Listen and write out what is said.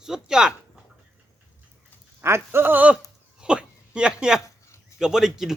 สุดยอด อ่ะ เออ โอ้ย เฮีย เฮีย เกือบบ่ได้กิน